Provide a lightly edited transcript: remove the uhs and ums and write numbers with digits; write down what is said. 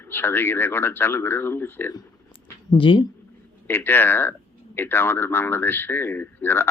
সাথে কি রেকর্ডার চালু করে ফোন দিচ্ছেন? জি। এটা এটা আমাদের বাংলাদেশে যারা।